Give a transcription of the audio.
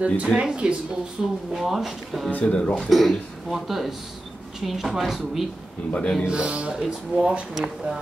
The tank is also washed. You said the rocks in this? Water is changed twice a week. But then and it's washed with.